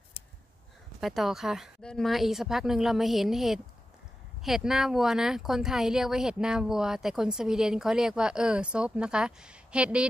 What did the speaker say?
ไปต่อค่ะ เดินมาอีกสักพักหนึ่งเรามาเห็นเห็ดหน้าวัวนะ คนไทยเรียกว่าเห็ดหน้าวัว แต่คนสวีเดนเขาเรียกว่า sopp นะคะ เห็ดดี